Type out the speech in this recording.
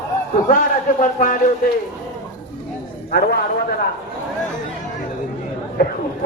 सुसाट असे पण पळाले होते. आडवा आडवा त्याला.